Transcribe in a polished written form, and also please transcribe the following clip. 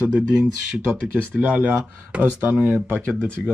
De dinți și toate chestiile alea. Ăsta nu e pachet de țigări.